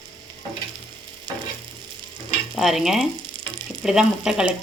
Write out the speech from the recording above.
பாருங்கள், இப்படி தான் முட்டை கலக்கி.